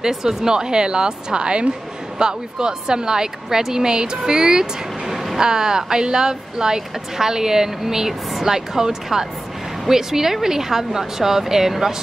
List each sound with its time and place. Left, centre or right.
0.1 s speech: centre
5.0 s vehicle: centre
5.4 s speech: right